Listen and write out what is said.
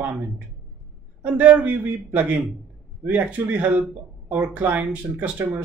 And there we plug in. We actually help our clients and customers.